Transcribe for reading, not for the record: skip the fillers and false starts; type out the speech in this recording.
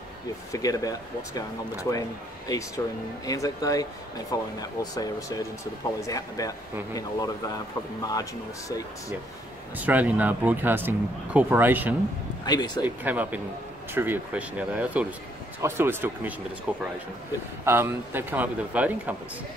You forget about what's going on between Easter and Anzac Day, and following that we'll see a resurgence of the pollies out and about in a lot of probably marginal seats. Yep. Australian Broadcasting Corporation. ABC. It came up in trivia question the other day. I thought it was still commissioned, but it's corporation. Yep. They've come up with a voting compass.